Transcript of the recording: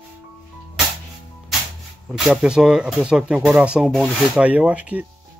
Porque a pessoa que tem um coração bom do jeito aí, eu acho que.